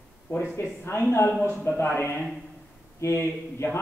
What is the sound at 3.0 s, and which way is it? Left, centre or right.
Speech, left.